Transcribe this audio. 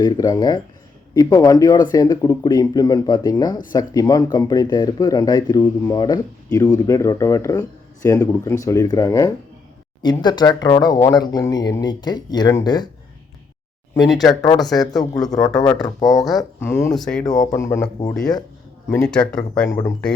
சொல்லியிருக்கிறாங்க. இப்போ வண்டியோடு சேர்ந்து கொடுக்கக்கூடிய இம்ப்ளிமெண்ட் பார்த்தீங்கன்னா சக்திமான் கம்பெனி தயாரிப்பு 2020 model 20 plate rotavator சேர்ந்து கொடுக்குறேன்னு சொல்லியிருக்கிறாங்க. இந்த டிராக்டரோட ஓனர்களின் எண்ணிக்கை 2. மினி டிராக்டரோட சேர்த்து உங்களுக்கு ரொட்டவேட்டர் போக 3 சைடு ஓப்பன் பண்ணக்கூடிய மினி டிராக்டருக்கு பயன்படும்.